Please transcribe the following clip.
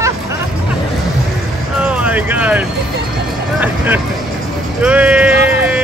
Oh my God.